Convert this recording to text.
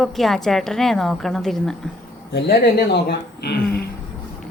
ഒക്കെ ആ ചേട്ടനെ നോക്കണതിരുന്ന്. എല്ലാവരും എന്നെ നോക്കണം.